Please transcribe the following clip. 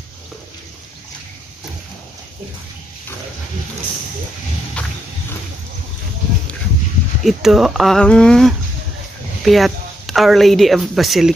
Ito ang Our Lady of Basilica.